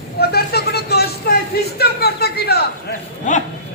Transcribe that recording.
ওদের তো কোনো দোষ নাই, সিস্টেম করতে কিনা।